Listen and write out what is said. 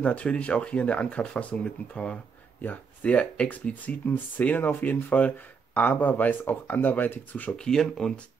Natürlich auch hier in der Uncut-Fassung mit ein paar, ja, sehr expliziten Szenen auf jeden Fall, aber weiß auch anderweitig zu schockieren und